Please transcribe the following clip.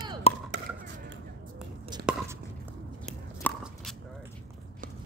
Sorry.